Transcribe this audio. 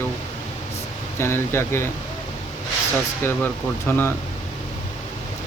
চ্যানেলটাকে সাবস্ক্রাইবার করছো না।